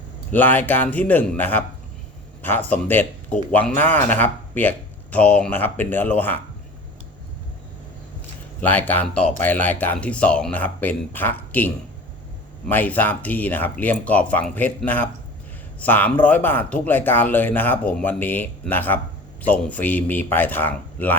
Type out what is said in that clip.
รายการที่1นะครับ พระสมเด็จกุวังหน้านะครับ เปียกทองนะครับ เป็นเนื้อโลหะ รายการต่อไปรายการที่2นะครับ เป็นพระกิ่ง ไม่ทราบที่นะครับเลี่ยมกรอบฝังเพชรนะครับ300 บาททุกรายการเลยนะครับ ผมวันนี้นะครับ ส่งฟรีมีปลายทาง